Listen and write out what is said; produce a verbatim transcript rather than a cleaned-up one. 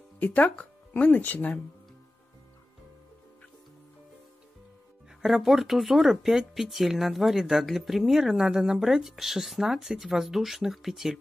Итак, мы начинаем. Раппорт узора пять петель на два ряда. Для примера надо набрать шестнадцать воздушных петель.